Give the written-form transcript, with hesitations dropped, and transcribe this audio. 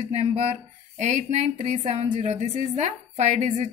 Number 89370. This is the 5-digit.